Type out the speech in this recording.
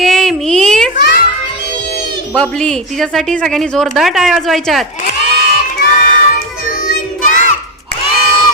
Name is Babli. तिच्यासाठी सगळ्यांनी जोरदार टाळ्या वाजवायच्यात.